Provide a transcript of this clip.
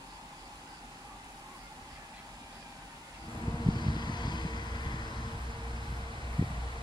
(no speech)